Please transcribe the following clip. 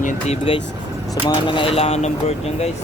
Yung TV guys. Sa mga nangailangan ng board yan guys.